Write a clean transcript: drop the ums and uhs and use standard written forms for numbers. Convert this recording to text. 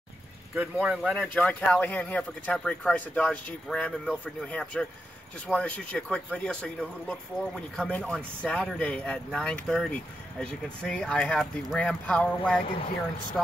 Good morning, Leonard. John Callahan here for Contemporary Chrysler Dodge Jeep Ram in Milford, New Hampshire. Just wanted to shoot you a quick video so you know who to look for when you come in on Saturday at 9:30. As you can see, I have the Ram Power Wagon here in stock.